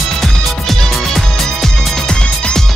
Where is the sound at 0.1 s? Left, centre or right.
Centre.